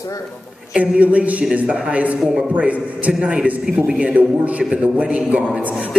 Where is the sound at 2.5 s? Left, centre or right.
Right.